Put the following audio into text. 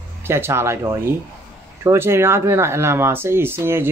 ဖြတ်ချလိုက်တော့၏။ထိုအချိန်များအတွင်း၌အလံမှာစိတ်၏ဆင်းရဲခြ